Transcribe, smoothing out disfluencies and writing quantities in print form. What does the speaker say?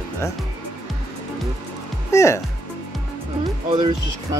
In there. Yeah. Oh, there's just.